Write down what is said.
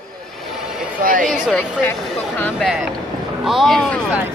It's like These are tactical combat. Oh. Exercise.